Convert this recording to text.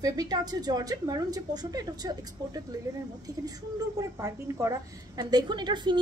ফেব্রিকটা আছে georgette, maroon যে পোর্শনটা এটা হচ্ছে এক্সপোর্টেড লিলেনের মধ্যে, এখানে সুন্দর করে পাইপিং করা। এন্ড দেখুন এটার।